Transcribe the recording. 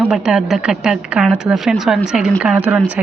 But ಅರ್ಧ ಕಟ್ಟಾಗಿ ಕಾಣುತ್ತದ friends. ಒಂದ್ ಸೈಡಿನ ಕಾಣತ್ತದ, ಒಂದ್ ಸೈಡ್.